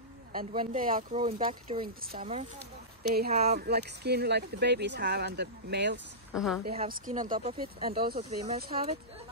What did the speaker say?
And when they are growing back during the summer, they have like skin like the babies have and the males. They have skin on top of it, and also the females have it.